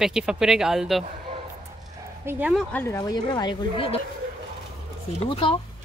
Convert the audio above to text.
Perché fa pure caldo. Vediamo, allora voglio provare col video. Seduto.